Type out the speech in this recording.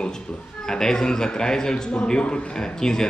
Múltipla. Há 10 anos atrás ela descobriu, 15